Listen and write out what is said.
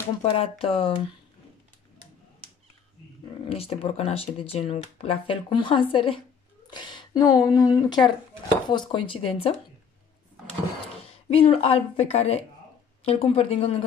Cumpărat niște borcănașe de genul la fel cu mazăre. Nu, chiar a fost coincidență. Vinul alb pe care îl cumpăr din când în când.